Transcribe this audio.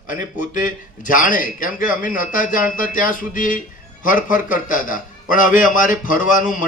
અને પોતે જાણે, કેમ કે અમે નહોતા જાણતા ત્યાં સુધી ફર ફર કરતા હતા, પણ હવે અમારે ફરવાનું.